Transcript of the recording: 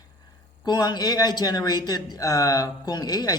Kung AI generated.